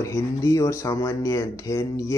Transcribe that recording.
हिंदी और सामान्य अध्ययन ये।